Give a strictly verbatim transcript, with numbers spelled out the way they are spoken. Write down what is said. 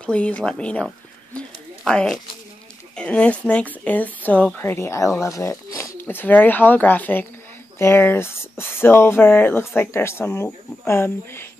Please let me know. Alright, and this mix is so pretty. I love it. It's very holographic. There's silver. It looks like there's some um,